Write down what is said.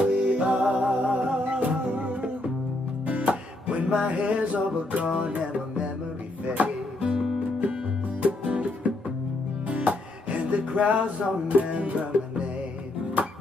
We are. When my hair's all but gone and my memory fades, and the crowds don't remember my name.